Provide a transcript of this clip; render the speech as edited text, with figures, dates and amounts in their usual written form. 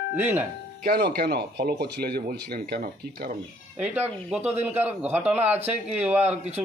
লি নাই। কেন কেন ফলো করছিল যে বলছিলেন, কেন, কি কারণে? এইটা গতদিনকার ঘটনা আছে কি আর কিছু।